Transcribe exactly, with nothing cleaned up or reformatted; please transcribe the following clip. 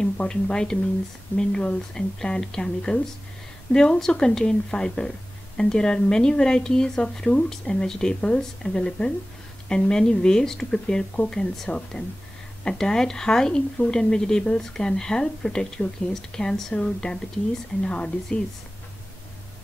Important vitamins, minerals, and plant chemicals. They also contain fiber, and there are many varieties of fruits and vegetables available and many ways to prepare, cook, and serve them. A diet high in fruit and vegetables can help protect you against cancer, diabetes, and heart disease.